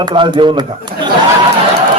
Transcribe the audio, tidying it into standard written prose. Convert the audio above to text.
त्रास देऊ नका.